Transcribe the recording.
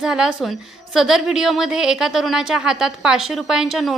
झाला असून सदर व्हिडिओमध्ये एका तरुणाच्या हातात 500 रुपयांच्या नोट.